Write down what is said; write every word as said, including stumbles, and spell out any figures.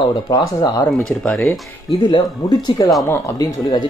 அவரோட ப்ராசஸை ஆரம்பிச்சிருப்பாரு. இதில் முடிச்சிக்கலாமா அப்படின்னு சொல்லி ரஜினி.